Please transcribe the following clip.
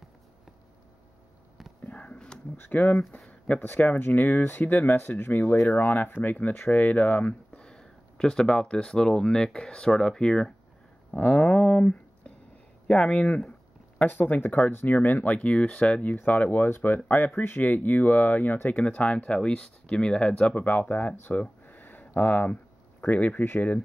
Looks good. Got the Scavenging Ooze. He did message me later on after making the trade, just about this little nick sort up here. Yeah, I mean, I still think the card's near mint, like you said you thought it was, but I appreciate you, you know, taking the time to at least give me the heads up about that. So, greatly appreciated.